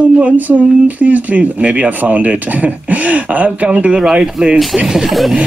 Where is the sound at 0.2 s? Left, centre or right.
Right.